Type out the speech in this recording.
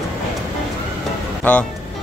हाँ।